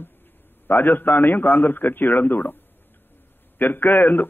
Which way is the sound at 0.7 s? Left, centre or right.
Left.